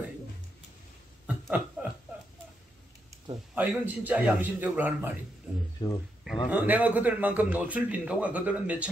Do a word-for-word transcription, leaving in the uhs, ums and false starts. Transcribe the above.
아, 이건 진짜 양심적으로 하는 말입니다. 예, 저 어, 내가 그들만큼 노출 빈도가 그들은 몇